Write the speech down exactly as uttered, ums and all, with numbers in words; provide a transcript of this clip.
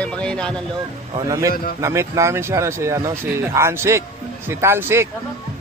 Panghinaan ng loob. Oh, na-meet, na-meet namin si ano, si ano, si Ansik, si Talsik.